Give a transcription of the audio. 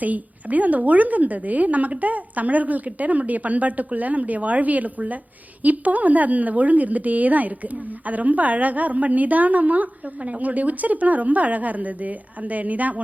செய் அப்படின்னு அந்த ஒழுங்குன்றது நம்மக்கிட்ட, தமிழர்கள்கிட்ட, நம்மளுடைய பண்பாட்டுக்குள்ள, நம்முடைய வாழ்வியலுக்குள்ள இப்போவும் வந்து அந்த ஒழுங்கு இருந்துகிட்டே தான் இருக்கு. அது ரொம்ப அழகா, ரொம்ப நிதானமா, உங்களுடைய உச்சரிப்புலாம் ரொம்ப அழகா இருந்தது. அந்த.